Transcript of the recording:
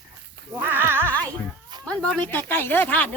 ว้าย มันบ่มีใกล้ๆ เด้อท่าน